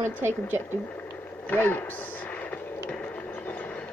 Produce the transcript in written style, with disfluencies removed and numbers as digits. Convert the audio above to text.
To take objective grapes.